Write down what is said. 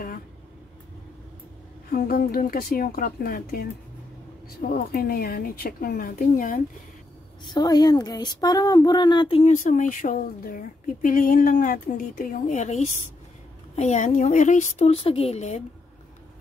Hanggang dun kasi yung crop natin. So, okay na yan. I-check lang natin yan. So, ayan guys. Para mabura natin yung sa may shoulder, pipiliin lang natin dito yung erase. Ayan, yung erase tool sa gilid.